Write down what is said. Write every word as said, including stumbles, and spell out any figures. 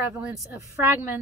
Prevalence of fragments.